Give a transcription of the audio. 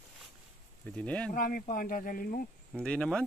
Pwede na yan. Marami pa ang dadalhin mo. Hindi naman.